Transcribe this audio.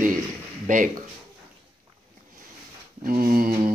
The bag.